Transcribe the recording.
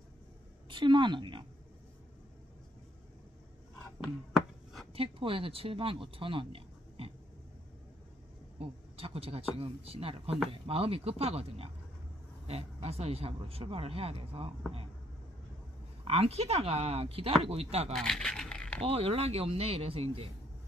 7만원이요. 택포에서 75,000원이요. 예. 오, 자꾸 제가 지금 신화를 건조해요. 마음이 급하거든요. 예, 마사지샵으로 출발을 해야 돼서. 예. 안 키다가 기다리고 있다가 연락이 없네 이래서 이제.